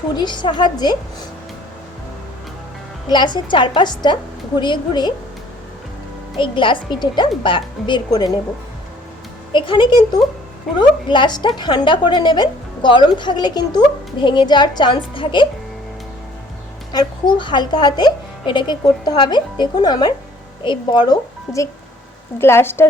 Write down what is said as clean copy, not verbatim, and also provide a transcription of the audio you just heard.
ছুরির সাহায্যে গ্লাসের চারপাশটা ঘুরিয়ে ঘুরিয়ে এই গ্লাস পিঠেটা বের করে নেব। এখানে কিন্তু পুরো গ্লাসটা ঠান্ডা করে নেবেন, গরম থাকলে কিন্তু ভেঙে যাওয়ার চান্স থাকে। আর খুব হালকা হাতে এটাকে করতে হবে। দেখুন আমার এই বড় যে গ্লাসটা।